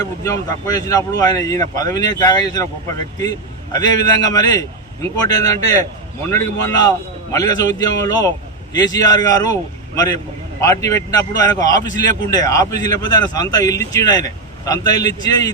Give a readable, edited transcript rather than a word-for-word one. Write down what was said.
ఉద్యమం తక్కువ చేసినప్పుడు ఆయన ఈయన పదవినే త్యాగం చేసిన గొప్ప వ్యక్తి. అదేవిధంగా మరి ఇంకోటి ఏంటంటే మొన్నటికి మొన్న మలిదశ ఉద్యమంలో కేసీఆర్ గారు మరి పార్టీ పెట్టినప్పుడు ఆయనకు ఆఫీసు లేకుండే, ఆఫీసు లేకపోతే ఆయన సొంత ఇల్లు ఇచ్చిండు. ఆయన సొంత ఇల్లు ఇచ్చి.